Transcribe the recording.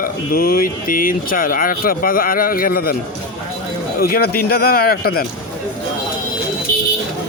2 3 4, আর একটা পাঁচ, আর একটা দেন। ওইখানে তিনটা দেন আর একটা দেন।